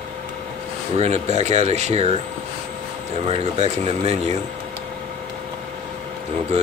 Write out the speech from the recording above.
We're going to back out of here, and we're going to go back in the menu, and we'll go